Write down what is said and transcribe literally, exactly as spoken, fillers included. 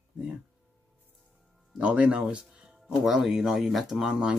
Yeah. All they know is, oh, well, you know, you met them online.